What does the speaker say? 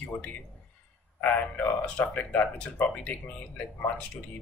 Quixote and stuff like that, which will probably take me like months to read.